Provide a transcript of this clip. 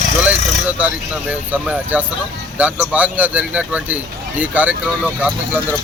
July 9వ తారీఖున మేము సమ్మె చేస్తున్నాం. దాంట్లో భాగంగా జరిగినటువంటి ఈ కార్యక్రమంలో కార్మికులందరూ.